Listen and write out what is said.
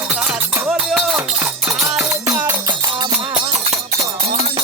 બોલ્યો.